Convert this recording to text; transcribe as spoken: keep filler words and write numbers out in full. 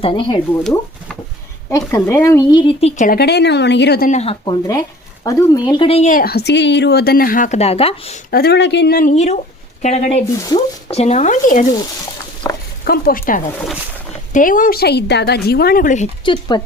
ಅಂತಲೇ ಹೇಳ್ಬೋದು. ಯಾಕಂದರೆ ನಾವು ಈ ರೀತಿ ಕೆಳಗಡೆ ನಾವು ಒಣಗಿರೋದನ್ನು ಹಾಕ್ಕೊಂಡ್ರೆ ಅದು ಮೇಲ್ಗಡೆಗೆ ಹಸಿ ಇರುವುದನ್ನು ಹಾಕಿದಾಗ ಅದರೊಳಗಿನ ನೀರು ಕೆಳಗಡೆ ಬಿದ್ದು ಚೆನ್ನಾಗಿ ಅದು ಕಂಪೋಸ್ಟ್ ಆಗುತ್ತೆ. ತೇವಾಂಶ ಇದ್ದಾಗ ಜೀವಾಣುಗಳು ಹೆಚ್ಚು ಉತ್ಪತ್ತಿ.